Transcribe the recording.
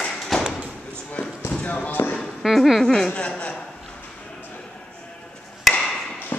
Good swing. Good job, Molly.